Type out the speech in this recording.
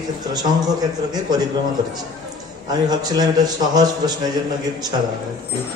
ক্ষেত্র শঙ্খ ক্ষেত্রকে পরিক্রমা করেছে। আমি ভাবছিলাম এটা সহজ প্রশ্ন, এই জন্য গিফট ছাড়া।